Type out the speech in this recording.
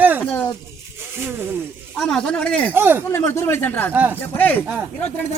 ஆமா, சொன்ன உடனே துருவலை சென்றார். எப்படி 22.